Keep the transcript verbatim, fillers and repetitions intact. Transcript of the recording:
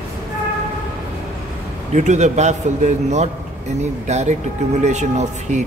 Due to the baffle, there is not any direct accumulation of heat.